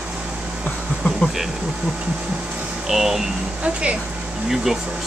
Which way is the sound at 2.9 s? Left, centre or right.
Centre.